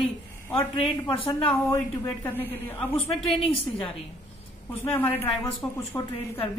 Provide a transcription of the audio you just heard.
और trend person ना हो इंट्यूबेट करने के लिए। अब उसमें ट्रेनिंग्स दी जा रही है, उसमें हमारे ड्राइवर्स को कुछ को ट्रेन कर।